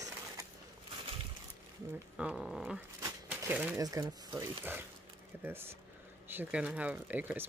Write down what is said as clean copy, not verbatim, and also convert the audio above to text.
Aw, Caitlin is gonna freak. Look at this. She's gonna have a Christmas.